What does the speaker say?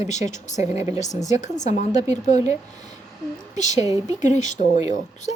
Bir şeye çok sevinebilirsiniz. Yakın zamanda bir böyle bir şey, bir güneş doğuyor. Güzel.